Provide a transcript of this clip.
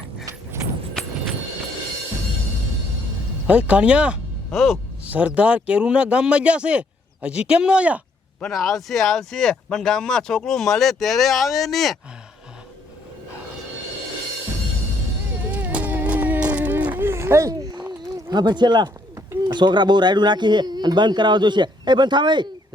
હે કણિયા. હો. સરદાર કેરુના ગામમાં ગયા છે, હજી કેમ ન આયા? પણ આવશે આવશે, પણ ગામમાં છોકરું મળે ત્યારે આવે ને. એ હા ભાઈ, છેલ્લા છોકરા બહુ રાયડું નાખી છે અને બંધ કરાવવા જોશે. એ બંધ થાવ એ.